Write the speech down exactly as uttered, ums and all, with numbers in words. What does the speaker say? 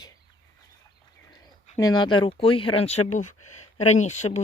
Не треба рукою, раніше був, раніше був.